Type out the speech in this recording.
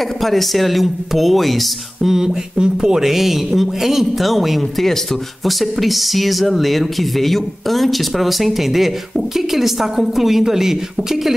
Aparecer ali um pois, um porém, um então em um texto, você precisa ler o que veio antes para você entender o que que ele está concluindo ali, o que que ele